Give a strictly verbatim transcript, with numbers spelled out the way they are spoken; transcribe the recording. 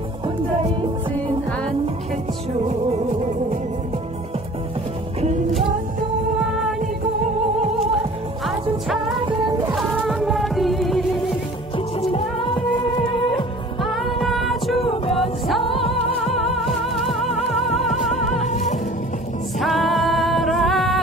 혼자 있진 않겠죠. 큰 것도 아니고 아주 작은 한마디 지친 나를 안아주면서 사랑.